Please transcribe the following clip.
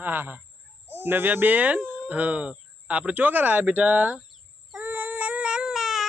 હા હા, નવ્યા બેન, હા, આપણે ચોકર આયા બેટા.